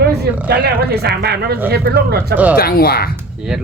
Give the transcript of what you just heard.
ตอนแรกว่าสิสร้างบ้านมันสิเฮ็ดเป็นโรงรถซะ เออ จังหวะ สิเฮ็ด